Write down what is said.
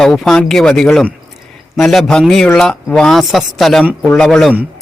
സൗഭാഗ്യവതികളും നല്ല ഭംഗിയുള്ള വാസസ്ഥലം ഉള്ളവളും.